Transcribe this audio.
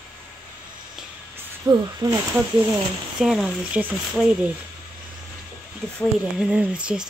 So when I plugged it in, Santa was just inflated, deflated, and then it was just